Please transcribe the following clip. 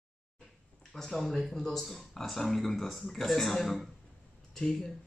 अस्सलाम वालेकुम दोस्तों। अस्सलाम वालेकुम दोस्तों, कैसे हैं आप लोग? ठीक है।